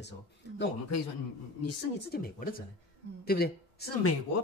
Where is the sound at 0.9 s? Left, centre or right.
Left.